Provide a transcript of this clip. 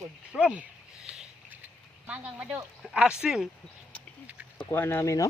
From Manggang mado. Asim. Kuha namin, no?